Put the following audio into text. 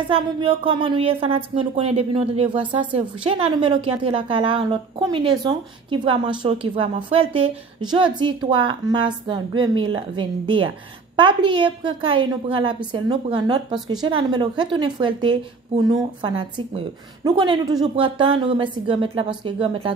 Mes amours m yo, kòman nou ye fanatik mwen? Nou konnen depi nou tande vwa sa, se Jena Numelo ki antre lakay la, yon lòt konminezon ki vrèman cho, ki vrèman frèlte, jodi 3 mas 2022 a. Pa bliye pran kaye nou, pran lapisèl nou, pran nòt, paske Jena Numelo retounen frèlte pou nou fanatik mwen yo. Nou konnen nou toujou pran tan, nou remèsye Granmèt la paske Granmèt la.